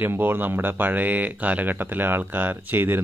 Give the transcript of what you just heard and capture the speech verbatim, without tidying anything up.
വരുമ്പോൾ നമ്മുടെ പഴയ കാലഘട്ടത്തിലെ ആൾക്കാർ ചെയ്തിരുന്ന.